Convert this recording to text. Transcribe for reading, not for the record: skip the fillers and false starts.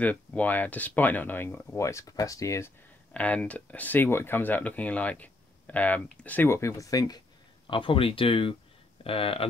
The wire, despite not knowing what its capacity is, and see what it comes out looking like, see what people think. I'll probably do a